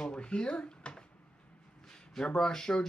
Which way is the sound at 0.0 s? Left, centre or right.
Left.